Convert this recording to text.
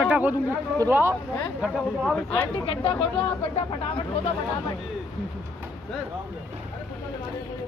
गड्ढा खोदूंगी, खुदवाओ गड्ढा खुदवाओ आंटी, गड्ढा खोदो, गड्ढा फटाफट खोदो, फटाफट।